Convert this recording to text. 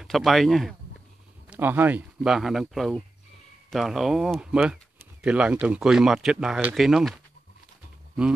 សបែងអស់ហើយបាទអានឹងផ្លូវតើអូមើលគេឡើងទៅអង្គុយមាត់ចិត្តដើរគេនោះ។